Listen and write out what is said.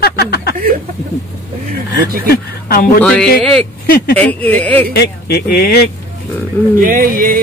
Butsekik. Ang butsekik. Ik, ik, ik. Ik, ik, ik. Yeah.